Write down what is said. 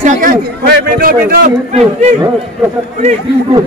Hei, minum, minum.